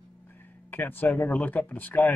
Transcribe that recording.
Can't say I've ever looked up in the sky